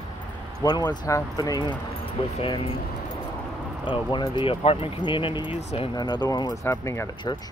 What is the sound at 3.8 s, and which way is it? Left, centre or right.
Speech, left.